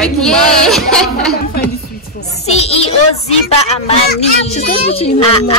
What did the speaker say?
Yeah. CEO Ziba Amani.